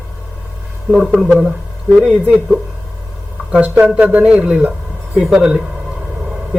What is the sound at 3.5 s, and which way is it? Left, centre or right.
A man's voice, right.